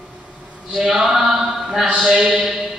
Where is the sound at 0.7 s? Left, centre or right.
Centre.